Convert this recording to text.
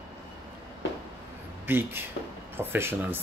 Big professional.